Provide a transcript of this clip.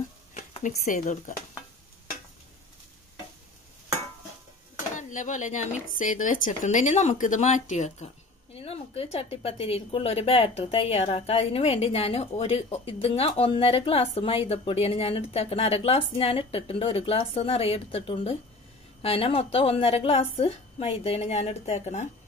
Mix ചെയ്ത് കൊടുക്കാം. നല്ലപോലെ ഞാൻ മിക്സ് ചെയ്ത് വെച്ചിട്ടുണ്ട്. ഇനി നമുക്കിത് മാറ്റി വെക്കാം. ഇനി നമുക്ക് ചട്ടിപ്പത്തിരിക്കുള്ള ഒരു ബാറ്റർ തയ്യാറാക്കാം. അതിന് വേണ്ടി ഞാൻ ഇതുങ്ങ 1.5 ഗ്ലാസ് മൈദപ്പൊടിയാണ് ഞാൻ എടുത്തേക്കണത്. അര ഗ്ലാസ് ഞാൻ ഇട്ടിട്ടുണ്ട്, ഒരു ഗ്ലാസ് നിറയെ എടുത്തിട്ടുണ്ട്. അങ്ങനെ മൊത്തം 1.5 ഗ്ലാസ് മൈദയാണ് ഞാൻ എടുത്തേക്കണത്.